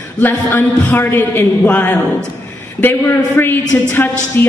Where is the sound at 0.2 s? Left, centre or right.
Left.